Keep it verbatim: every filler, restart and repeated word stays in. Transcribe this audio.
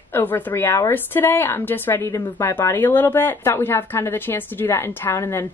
Over three hours today. I'm just ready to move my body a little bit. Thought we'd have kind of the chance to do that in town and then